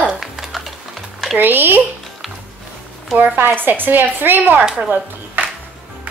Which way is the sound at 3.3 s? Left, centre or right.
Right.